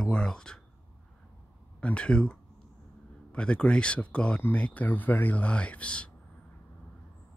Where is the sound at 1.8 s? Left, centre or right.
Centre.